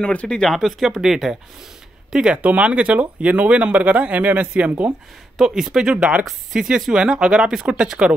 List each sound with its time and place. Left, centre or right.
0.1 s speech: left
0.6 s speech: centre
2.1 s speech: right
2.4 s speech: right
5.5 s speech: centre
5.9 s speech: right